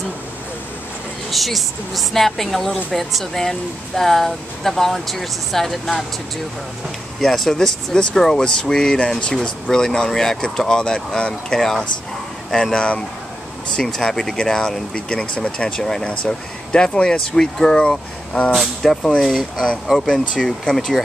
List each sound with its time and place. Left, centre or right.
1.3 s speech: centre
7.2 s speech: centre
18.5 s speech: centre